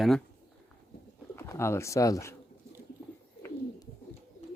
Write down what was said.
Alırsa alır.